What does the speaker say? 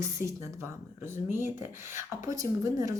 Висить над вами, розумієте? А потім ви не